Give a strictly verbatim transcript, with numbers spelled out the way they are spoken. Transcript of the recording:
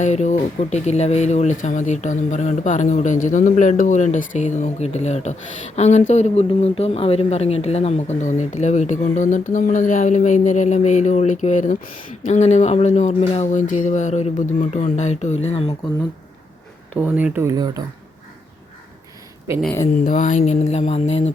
ഒരു കുട്ടിക്കില്ല, വെയിൽ കൊള്ളിച്ചാൽ മതി കേട്ടോ എന്നും പറഞ്ഞുകൊണ്ട് പറഞ്ഞു വിടുകയും ചെയ്തു. ഒന്ന് ബ്ലഡ് പോലും ടെസ്റ്റ് ചെയ്ത് നോക്കിയിട്ടില്ല കേട്ടോ. അങ്ങനത്തെ ഒരു ബുദ്ധിമുട്ടും അവരും പറഞ്ഞിട്ടില്ല, നമുക്കും തോന്നിയിട്ടില്ല. വീട്ടിൽ കൊണ്ടുവന്നിട്ട് നമ്മളത് രാവിലെ വൈകുന്നേരം എല്ലാം വെയിൽ കൊള്ളിക്കുമായിരുന്നു. അങ്ങനെ അവൾ നോർമലാവുകയും ചെയ്തു. വേറൊരു ബുദ്ധിമുട്ടും ഉണ്ടായിട്ടുമില്ല, നമുക്കൊന്നും തോന്നിയിട്ടുമില്ല കേട്ടോ. പിന്നെ എന്തുവാ ഇങ്ങനെയെല്ലാം വന്നതെന്ന്.